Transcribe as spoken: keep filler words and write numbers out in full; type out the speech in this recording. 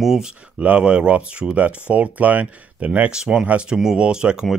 Moves, lava erupts through that fault line. The next one has to move also, accommodate.